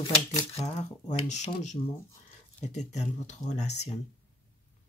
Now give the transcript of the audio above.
Nouvel départ ou un changement peut-être dans votre relation.